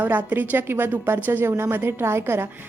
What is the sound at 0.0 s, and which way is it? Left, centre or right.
A woman's voice, right.